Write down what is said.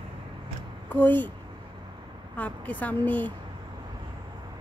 कोई आपके सामने।